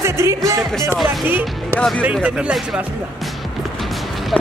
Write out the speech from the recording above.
Este triple desde aquí, 20.000 likes más, mira.